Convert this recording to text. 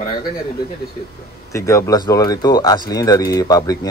Mereka kan nyari duitnya di situ. $13 itu aslinya dari pabriknya.